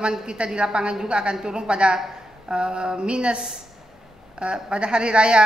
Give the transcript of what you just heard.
Kita di lapangan juga akan turun pada hari raya.